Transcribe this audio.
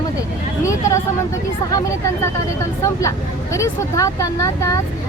मध्ये मी तर असं म्हणतो की 6 महिने त्यांचा कार्यकाल संपला तरी सुद्धा त्यांना त्याच.